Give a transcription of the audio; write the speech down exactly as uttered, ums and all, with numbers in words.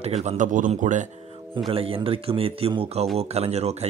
வந்தபோதும் கூட உங்களை என்றைக்குமே திமுகவோ கலைஞரோ கை.